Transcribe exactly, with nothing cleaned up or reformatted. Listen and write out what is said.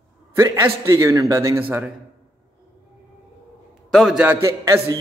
फिर S T के भी निपटा देंगे सारे, तब जाके एस।